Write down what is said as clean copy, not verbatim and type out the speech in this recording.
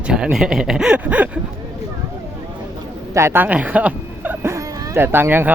ใช่นี่ จ่ายตังค์ยังครับ จ่ายตังค์ยังครับ